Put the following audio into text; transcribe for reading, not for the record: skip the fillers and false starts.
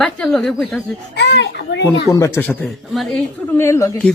বাচ্চার লগে কইতাছে। কোন কোন বাচ্চার সাথে? আমার এই ছোট মেয়ের লগে। কি?